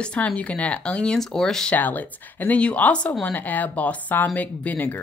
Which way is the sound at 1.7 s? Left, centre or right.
Left.